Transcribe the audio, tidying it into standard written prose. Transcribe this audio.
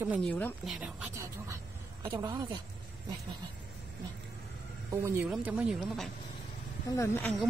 Trong này nhiều lắm nè, nè quá trời các bạn. Ở trong đó nữa kìa. Nè nè nè. Ô mà nhiều lắm, trong đó nhiều lắm các bạn. Nó lên nó ăn của.